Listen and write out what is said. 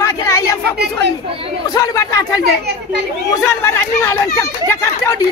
Ke la yamfa musoolu ye. Musoolu bataata le de. Musoolu bataata, niŋ ŋa a loŋ n te kartoo dii.